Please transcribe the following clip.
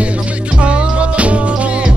I make it rain, mother. Yeah.